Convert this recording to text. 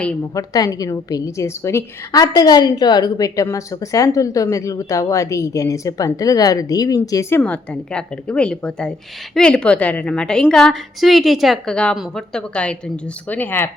ఈ ముహూర్తానికి నువ్వు పెళ్లి చేసుకొని అత్తగారింట్లో అడుగు పెట్టమ్మా, సుఖశాంతులతో మెదులుగుతావు అది ఇది అనేసి పంతులు గారు దీవించేసి మొత్తానికి అక్కడికి వెళ్ళిపోతారనమాట. ఇంకా స్వీటీ చక్కగా ముహూర్తపు కాగితం చూసుకొని హ్యాపీ.